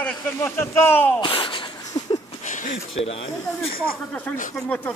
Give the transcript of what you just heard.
Spermatozoo! Ce l'hai? Vedi un po' cosa sono gli spermatozoi.